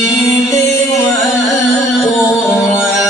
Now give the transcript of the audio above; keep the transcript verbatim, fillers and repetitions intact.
والقرآن.